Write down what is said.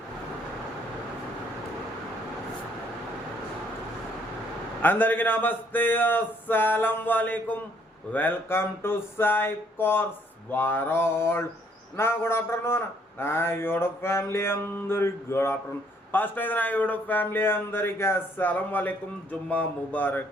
అందరికీ నమస్తే, అస్సలం వాలేకుమ్. Welcome to Saif cars world. నా గుడ్ ఆఫ్టర్నూన్ నా యూట్యూబ్ ఫ్యామిలీ అందరికి good afternoon. First అయితే నా యూట్యూబ్ ఫ్యామిలీ అందరికీ అస్సలం వాలేకుమ్, జుమ్మా ముబారక్.